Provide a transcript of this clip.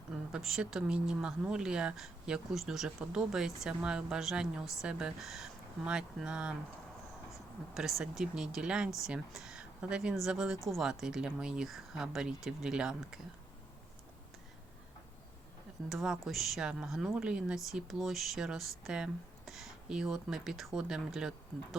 Взагалі-то мені магнолія якусь дуже подобається. Маю бажання у себе мати на присадибній ділянці, але він завеликуватий для моїх габаритів ділянки. Два куща магнолії на цій площі росте. І от ми підходимо для